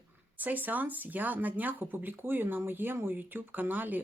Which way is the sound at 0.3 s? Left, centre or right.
Right.